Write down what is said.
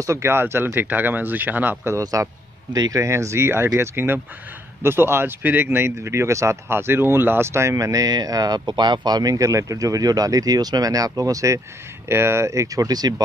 दोस्तों क्या हाल चाल है, ठीक ठाक है। मैं ज़ीशान आपका दोस्त, आप देख रहे हैं जी आइडियाज़ किंगडम। दोस्तों आज फिर एक नई वीडियो के साथ हाजिर हूँ। लास्ट टाइम मैंने पपाया फार्मिंग के रिलेटेड जो वीडियो डाली थी उसमें मैंने आप लोगों से एक छोटी सी